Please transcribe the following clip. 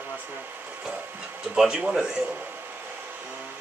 Last night. My God. The Bungie one or the Halo one?